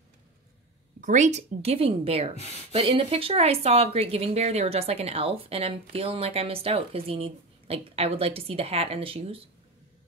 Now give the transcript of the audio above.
Great Giving Bear. But in the picture I saw of Great Giving Bear, they were dressed like an elf, and I'm feeling like I missed out because you need, like, I would like to see the hat and the shoes.